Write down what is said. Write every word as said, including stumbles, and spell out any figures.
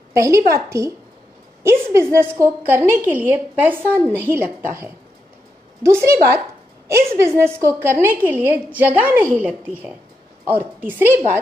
पहली बात थी, इस बिजनेस को करने के लिए पैसा नहीं लगता है। दूसरी बात, इस बिजनेस को करने के लिए जगह नहीं लगती है। और तीसरी बात।